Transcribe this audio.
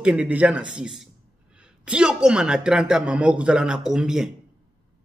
Okende déjà na 6 ti okóma na 30 ans, mama, okozala na combien?